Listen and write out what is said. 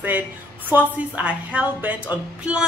Said forces are hell-bent on